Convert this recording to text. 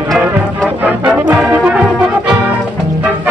(no speech)